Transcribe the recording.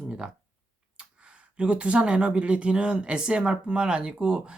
그리고 두산 에너빌리티는 SMR뿐만 아니고